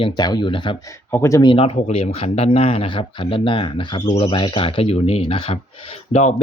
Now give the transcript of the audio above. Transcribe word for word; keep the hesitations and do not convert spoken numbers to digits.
ยังแจ๋วอยู่นะครับเขาก็จะมีน็อตหกเหลี่ยมขันด้านหน้านะครับ ขันด้านหน้านะครับรูระบายอากาศก็อยู่นี่นะครับ ดอก